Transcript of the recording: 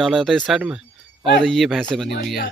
डाला जाता है इस साइड में, और ये भैंसें बनी हुई है।